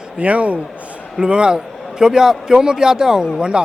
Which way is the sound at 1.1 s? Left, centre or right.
Centre.